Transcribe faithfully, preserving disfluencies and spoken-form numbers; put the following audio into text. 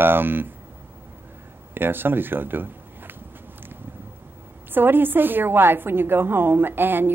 Um, yeah, somebody's got to do it. So what do you say to your wife when you go home and